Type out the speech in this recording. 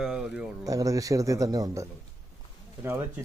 അധികം ഉള്ളത്. താങ്കളുടെ കൃഷിയിടത്തിൽ തന്നെ ഉണ്ട്. പിന്നെ അത്.